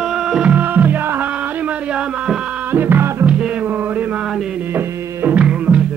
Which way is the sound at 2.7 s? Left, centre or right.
Right.